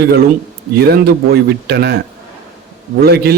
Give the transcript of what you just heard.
உயிர்களும் இறந்து போய்விட்டன. உலகில்.